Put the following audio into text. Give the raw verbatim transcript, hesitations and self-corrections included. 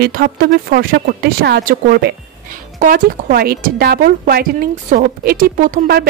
ধপধপে ফর্সা করতে সাহায্য করবে। Kojic white double whitening soap, এটি প্রথমবার।